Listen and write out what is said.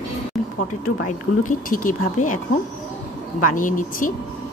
আমি পটেটো বাইটগুলোকে ঠিক এভাবে এখন বানিয়ে নিচ্ছি।